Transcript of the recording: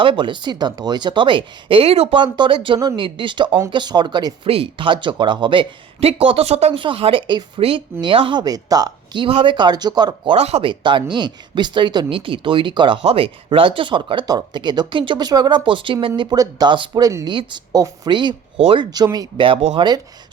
বলে সিদ্ধান্ত হয়েছে। তবে এই রূপান্তরের জন্য নির্দিষ্ট অঙ্কের সরকারি ফি ধার্য করা হবে। ঠিক কত শতাংশ হারে এই ফি নেওয়া হবে, তা কিভাবে কার্যকর করা হবে, তা নিয়ে বিস্তারিত নীতি তৈরি করা হবে রাজ্য সরকারের তরফ থেকে। দক্ষিণ 24 পরগনা, পশ্চিম মেদিনীপুরের দাসপুরের লিজ ও ফ্রি হোল্ড জমি ব্যবহারের।